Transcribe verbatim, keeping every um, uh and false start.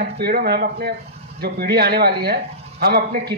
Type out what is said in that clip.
पेड़ों में हम अपने जो पीढ़ी आने वाली है, हम अपने।